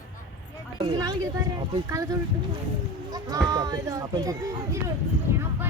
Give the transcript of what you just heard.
నాలుగు పారే కళ్ళజోడు.